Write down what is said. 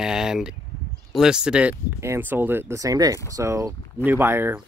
And listed it and sold it the same day. So new buyer.